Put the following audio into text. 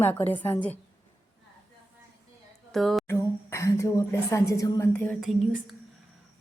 કરે સાંજે. તો જો આપણે સાંજે જમવાનું તૈયાર થઈ ગયું.